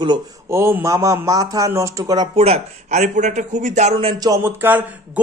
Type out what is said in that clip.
ও মামা, মাথা নষ্ট করা প্রোডাক্ট। আর এই প্রোডাক্টটা খুবই দারুণ অ্যান্ড চমৎকার।